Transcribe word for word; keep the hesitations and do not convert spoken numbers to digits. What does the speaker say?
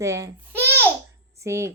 C. C.